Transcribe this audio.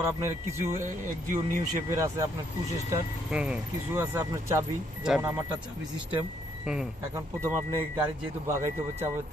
আপনার কিছু Axio new শেপের আছে আপনার পুশ স্টার্ট, কিছু আছে আপনার চাবি, যেমন আমারটা চাবি সিস্টেম। এখন প্রথম আপনি গাড়ি যেহেতু বাগাইতে হবে, চাবি।